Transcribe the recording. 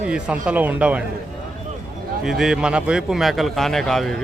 ఈ సంతలో ఉండవండి. ఇది మన వైపు మేకలు కానే కావు ఇవి.